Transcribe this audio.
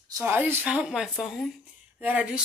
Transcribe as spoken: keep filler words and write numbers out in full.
So I just found my phone that I just.